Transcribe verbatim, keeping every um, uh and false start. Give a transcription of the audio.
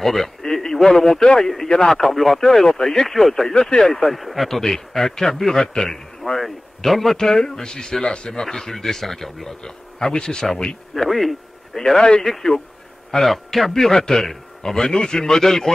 Robert. Et il voit le moteur, il y en a un carburateur et l'autre à injection, ça il le sait à essence. Attendez, un carburateur. Oui. Dans le moteur? Mais si c'est là, c'est marqué sur le dessin, carburateur. Ah oui, c'est ça, oui. Mais oui, et il y en a à injection. Alors, carburateur. Ah ben nous, c'est le modèle qu'on